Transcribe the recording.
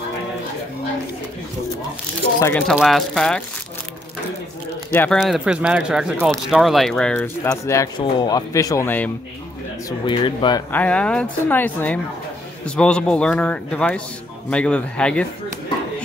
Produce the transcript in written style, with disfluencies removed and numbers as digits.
Second to last pack. Yeah, apparently the Prismatics are actually called Starlight Rares. That's the actual official name. It's weird, but it's a nice name. Disposable Learner Device, Megalith Hagith.